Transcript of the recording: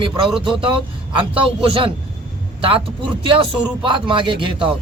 प्रवृत्त होत आहोत. आमचा उपोषण तात्पुरत्या स्वरूपात मागे घेत आहोत.